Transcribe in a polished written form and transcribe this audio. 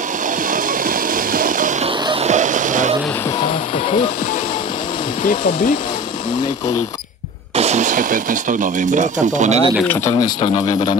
Radničko Sansko tudi. Ekipa Bik. Nekoliko Srpske 15. Novembra. U ponedeljak 14. Novembra.